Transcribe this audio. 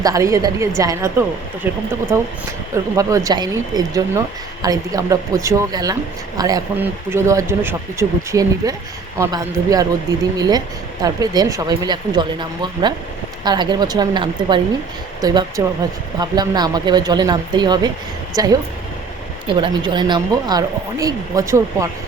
দাঁড়িয়ে দাঁড়িয়ে যায় না তো, তো সেরকম তো কোথাও ওরকমভাবে যায়নি এর জন্য। আর এদিকে আমরা পৌঁছেও গেলাম। আর এখন পুজো দেওয়ার জন্য সব কিছু গুছিয়ে নিবে আমার বান্ধবী আর ওর দিদি মিলে। তারপরে দেন সবাই মিলে এখন জলে নামবো আমরা। আর আগের বছর আমি নামতে পারিনি, তো এবার ভাবলাম না, আমাকে এবার জলে নামতেই হবে। যাই হোক, এবার আমি জলে নামবো। আর অনেক বছর পর।